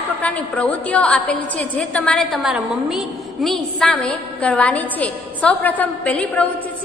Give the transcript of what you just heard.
પ્રકારની પ્રવૃત્તિઓ આપેલી છે જે તમારે તમારા મમ્મીની સામે કરવાની છે. સૌપ્રથમ પહેલી પ્રવૃત્તિ છે.